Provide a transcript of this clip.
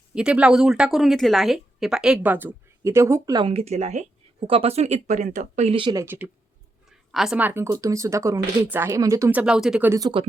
इथे ब्लाऊज उलटा करून घेतलेला आहे. हे पहा, एक बाजू इथे हुक लावून घेतलेला आहे. हुकापासून इथपर्यंत पहिली शिलाईची टीप असं मार्किंग तुम्ही सुद्धा करून घ्यायचं आहे, म्हणजे तुमचा ब्लाऊज इथे कधी चुकत.